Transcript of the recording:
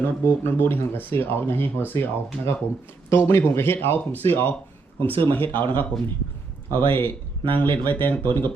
โน้ตบุ๊กนี่ผมก็ซื้อเอาอย่างที่เขาซื้อเอานะครับผมโต๊ะนี่ผมก็เฮ็ดเอาผมซื้อเอา ผมซื้อมาเฮ็ดเอานะครับผมนี่ เอาไว้นั่งเล่นไว้แต่งตัวนี่ก็